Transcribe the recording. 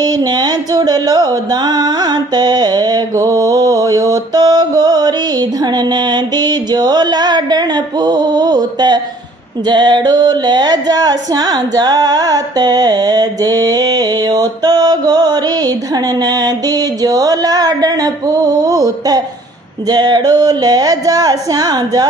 ने चुड़लो दांत गोयो तो गोरी धन ने दीजो लाडन पूत जड़ू ले जास्या जात जे ओ तो गोरी धन ने दीजो लाडन पूत जड़ू ले जास्या जा।